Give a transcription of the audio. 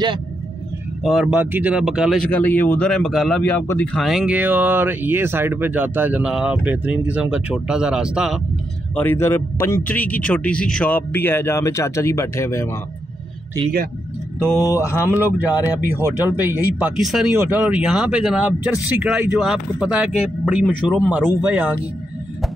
है। और बाकी जनाब बकाले शकाले ये उधर हैं, बकाला भी आपको दिखाएंगे। और ये साइड पे जाता है जनाब बेहतरीन किस्म का छोटा सा रास्ता। और इधर पंचरी की छोटी सी शॉप भी है जहाँ पे चाचा जी बैठे हुए हैं वहाँ, ठीक है। तो हम लोग जा रहे हैं अभी होटल पे, यही पाकिस्तानी होटल। और यहाँ पे जनाब चरसी कढ़ाई जो आपको पता है कि बड़ी मशहूर मारूफ है यहाँ की।